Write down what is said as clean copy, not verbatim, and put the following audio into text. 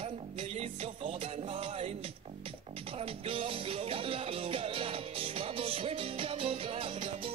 And the is your thought and mine. And glub, glub, glub, glub, schwabble, schwip, double, glab, double.